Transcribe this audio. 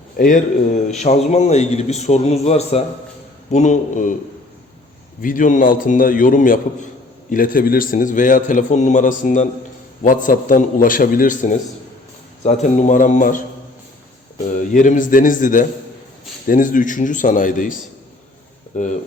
Eğer şanzımanla ilgili bir sorunuz varsa bunu videonun altında yorum yapıp iletebilirsiniz veya telefon numarasından WhatsApp'tan ulaşabilirsiniz. Zaten numaram var. Yerimiz Denizli'de. Denizli 3. Sanayi'deyiz.